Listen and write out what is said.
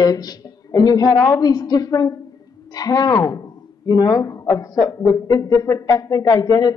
And you had all these different towns, you know, with different ethnic identities.